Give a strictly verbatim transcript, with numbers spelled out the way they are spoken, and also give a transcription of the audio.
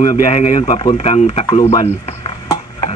Bumiyahe ngayon papuntang Tacloban.